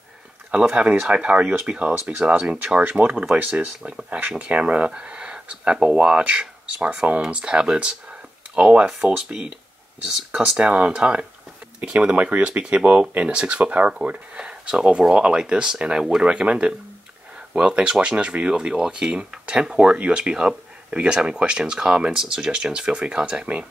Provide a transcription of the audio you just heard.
I love having these high-power USB hubs because it allows me to charge multiple devices like my action camera, Apple Watch, smartphones, tablets, all at full speed. It just cuts down on time. It came with a micro USB cable and a 6-foot power cord. So overall, I like this and I would recommend it. Well, thanks for watching this review of the Aukey 10-port USB hub. If you guys have any questions, comments, suggestions, feel free to contact me.